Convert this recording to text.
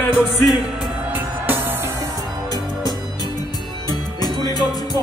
Aussi. Et tous les autres.